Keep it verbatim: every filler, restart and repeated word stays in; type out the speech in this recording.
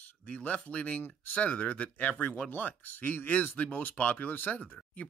The left-leaning senator that everyone likes. He is the most popular senator. You